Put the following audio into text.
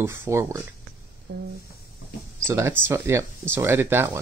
Move forward. So that's, yep, so edit that one.